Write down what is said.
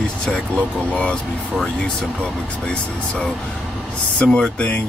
Please check local laws before use in public spaces. So similar thing.